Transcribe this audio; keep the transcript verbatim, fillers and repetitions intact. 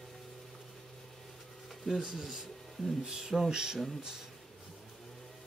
This is instructions.